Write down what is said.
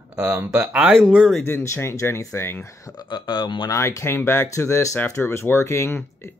But I literally didn't change anything. When I came back to this after it was working,